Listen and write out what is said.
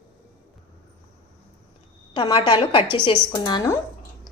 టమాటాలు కట్ చేసేసుకున్నాను.